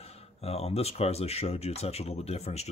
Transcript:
On this car, as I showed you, it's actually a little bit different. It's